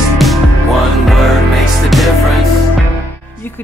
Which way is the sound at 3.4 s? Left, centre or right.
Left.